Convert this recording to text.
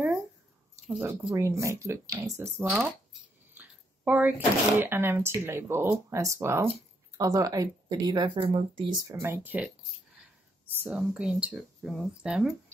Although green might look nice as well. Or it could be an empty label as well. Although I believe I've removed these from my kit. So I'm going to remove them.